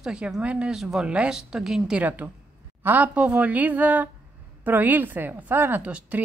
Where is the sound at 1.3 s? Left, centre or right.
Centre.